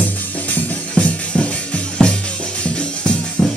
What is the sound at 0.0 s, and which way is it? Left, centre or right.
Music, left.